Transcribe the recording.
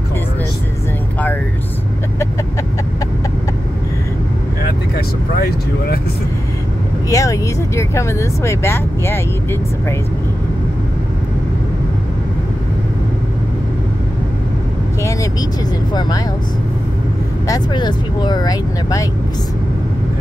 Cars. Businesses and cars. Yeah, I think I surprised you when I was... Yeah, when you said you were coming this way back, yeah, you did surprise me. Cannon Beach is in 4 miles. That's where those people were riding their bikes.